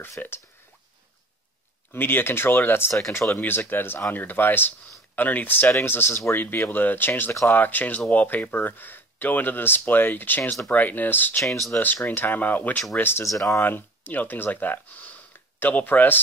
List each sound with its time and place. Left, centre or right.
0.2 s speech: left
1.9 s speech: left
11.4 s speech: centre
11.8 s speech: left
13.2 s speech: left
13.6 s speech: left